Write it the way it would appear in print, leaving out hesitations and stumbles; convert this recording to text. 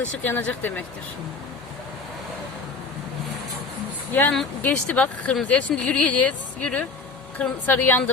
Işık yanacak demektir. Yan geçti bak kırmızıya. Şimdi yürüyeceğiz. Yürü. Kırmızı, sarı yandı.